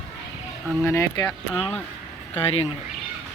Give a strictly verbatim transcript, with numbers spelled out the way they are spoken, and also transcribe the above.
അങ്ങനെയൊക്കെ ആണ് കാര്യങ്ങൾ.